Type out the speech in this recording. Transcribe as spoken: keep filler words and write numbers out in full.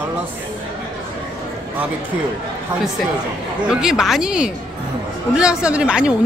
달라스 바비큐 글쎄. 타임스퀘어죠. 여기 많이 우리나라 사람들이 많이 오는.